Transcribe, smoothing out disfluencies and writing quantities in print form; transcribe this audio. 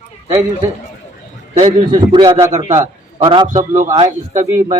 तहे दिल से शुक्रिया अदा करता और आप सब लोग आए, इसका भी मैं।